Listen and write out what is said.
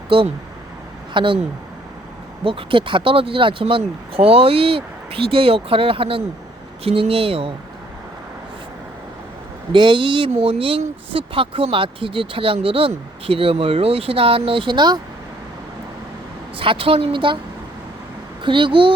끔 하는, 뭐 그렇게 다 떨어지진 않지만 거의 비대 역할을 하는 기능이에요. 레이, 모닝, 스파크, 마티즈 차량들은 기름을 넣으시나 안 넣으시나 4,000원입니다. 그리고